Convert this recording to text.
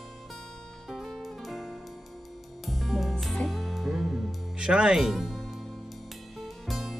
Morse. Shine.